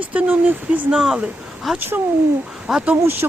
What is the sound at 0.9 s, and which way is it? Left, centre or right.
Speech, centre.